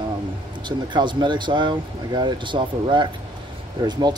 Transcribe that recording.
It's in the cosmetics aisle. I got it just off the rack. There's multiple.